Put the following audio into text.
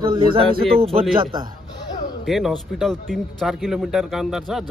ले जाने से तो वो बच जाता है। 10 हॉस्पिटल 3-4 किलोमीटर का अंदर छ।